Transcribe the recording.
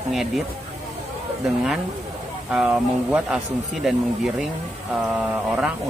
Ngedit dengan membuat asumsi dan menggiring orang.